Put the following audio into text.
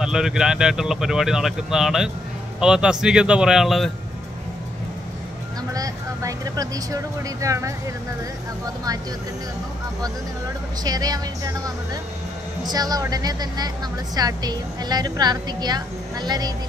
നല്ലൊരു ഗ്രാൻഡായിട്ടുള്ള പരിപാടി നടക്കുന്നതാണ്. അപ്പോൾ തസ്നിക്ക് എന്താ പറയാനുള്ളത്? നമ്മൾ ഭയങ്കര പ്രതീക്ഷയോട് കൂടിയിട്ടാണ് ഇരുന്നത്. അപ്പോൾ അത് മാറ്റി വെക്കേണ്ടി വന്നു. അപ്പോൾ അത് നിങ്ങളോട് ഷെയർ ചെയ്യാൻ വേണ്ടിയിട്ടാണ് വന്നത്. ഇൻഷാല്ലാ ഉടനെ തന്നെ നമ്മൾ സ്റ്റാർട്ട് ചെയ്യും. എല്ലാവരും പ്രാർത്ഥിക്കുക, നല്ല രീതിയിൽ.